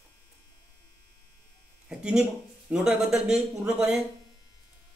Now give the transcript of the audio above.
ह्या तिन्ही नोटाबद्दल मी पूर्णपणे.